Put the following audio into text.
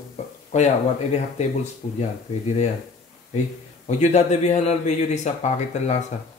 Kaya 1.5 tablespoon yan. Pwede na yan. Okay? Huwag nyo dadamihan ng mayonnaise sa pakit ng lasa.